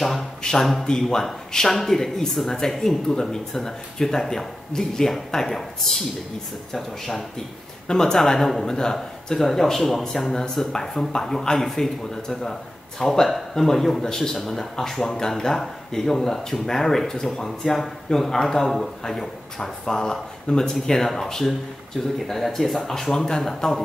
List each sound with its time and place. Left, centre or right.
0.0 s a sound: centre
0.4 s speech: centre
7.9 s speech: centre
10.7 s speech: centre